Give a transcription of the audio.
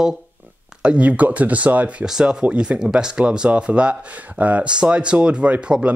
You've got to decide for yourself what you think the best gloves are for that. Sidesword, very problematic.